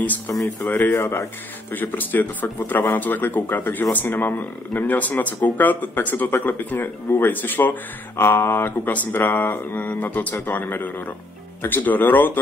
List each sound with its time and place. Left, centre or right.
0.6 s speech: left
0.9 s speech: left
1.8 s speech: left